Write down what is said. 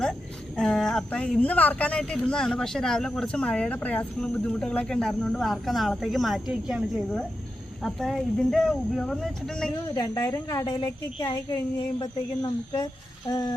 അപ്പം ഇന്ന് വാർക്കാനായിട്ട് ഇരുന്നതാണ്. പക്ഷേ രാവിലെ കുറച്ച് മഴയുടെ പ്രയാസങ്ങളും ബുദ്ധിമുട്ടുകളൊക്കെ ഉണ്ടായിരുന്നതുകൊണ്ട് വാർക്ക നാളത്തേക്ക് മാറ്റി വയ്ക്കുകയാണ് ചെയ്തത്. അപ്പോൾ ഇതിന്റെ ഉപയോഗം എന്ന് വെച്ചിട്ടുണ്ടെങ്കിൽ 2000 കടയിലേക്കൊക്കെ ആയി കഴിഞ്ഞ് കഴിയുമ്പോഴത്തേക്കും നമുക്ക്.